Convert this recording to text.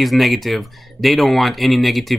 Is negative. They don't want any negative.